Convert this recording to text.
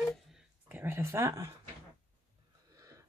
Get rid of that.